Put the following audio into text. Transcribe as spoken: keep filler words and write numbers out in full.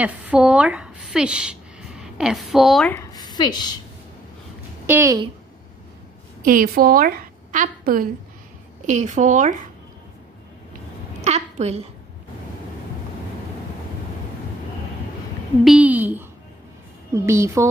F for fish. F for fish. A. A for apple. A for apple. B. B for